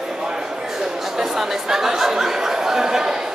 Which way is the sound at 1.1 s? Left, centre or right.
Centre.